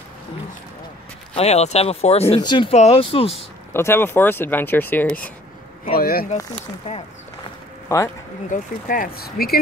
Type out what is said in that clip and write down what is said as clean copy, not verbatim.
Oh yeah, let's have a forest. Ancient fossils. Let's have a forest adventure series. Oh yeah. We can go through some paths. What? We can go through paths. We can.